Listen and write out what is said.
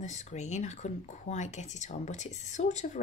The screen, I couldn't quite get it on, but it's a sort of